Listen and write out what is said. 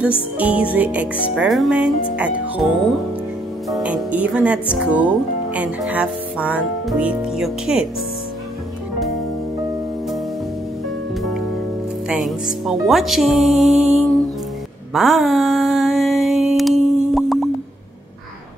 This easy experiment at home and even at school and have fun with your kids. Thanks for watching. Bye.